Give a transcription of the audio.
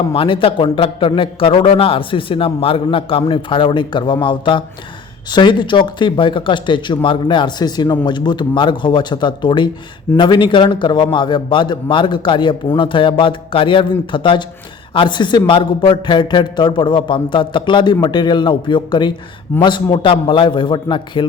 માનીતા કોન્ટ્રાક્ટરને કરોડોના આરસીસીના માર્ગના કામની ફાળવણી કરવામાં આવતા શહીદ ચોકથી ભાઈકાકા સ્ટેચ્યુ માર્ગને આરસીસીનો મજબૂત માર્ગ હોવા છતાં તોડી નવીનીકરણ કરવામાં આવ્યા બાદ માર્ગ કાર્ય પૂર્ણ થયા બાદ કાર્યાન્વિત થતાં જ આરસીસી માર્ગ ઉપર ઠેર ઠેર તડ પડવા પામતા તકલાદી મટીરિયલના ઉપયોગ કરી મસમોટા મલાઈ વહીવટના ખેલ.